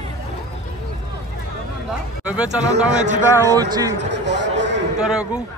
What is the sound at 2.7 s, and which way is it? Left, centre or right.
Speech, centre.